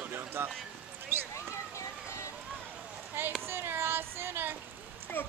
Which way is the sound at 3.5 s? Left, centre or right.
Right.